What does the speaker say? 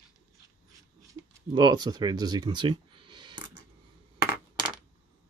Lots of threads, as you can see.